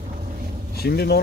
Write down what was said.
Şimdi